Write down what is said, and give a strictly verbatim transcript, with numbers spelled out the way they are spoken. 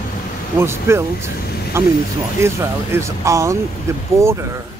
Was built, I mean, it's not, Israel is on the border.